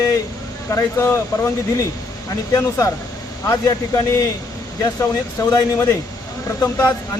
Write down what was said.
करायचं परवानगी दिली आणि त्यानुसार आज या ठिकाणी गॅस शवदाहिनीमध्ये प्रथमतःच.